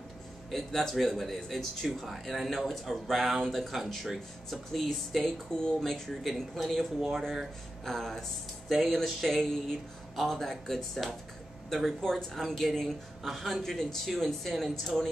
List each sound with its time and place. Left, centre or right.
0.5 s speech: centre